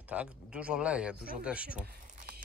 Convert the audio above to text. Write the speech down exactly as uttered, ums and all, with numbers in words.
Tak? Dużo leje, dużo deszczu.